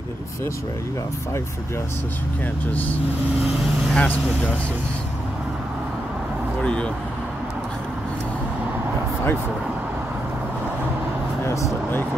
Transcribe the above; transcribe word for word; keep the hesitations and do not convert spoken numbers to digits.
Get the fist ready. You gotta fight for justice. You can't just ask for justice. What are you? You gotta fight for it. Yes, the Lakers.